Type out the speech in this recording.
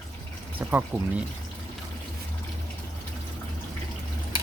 เฉพาะกลุ่มนี้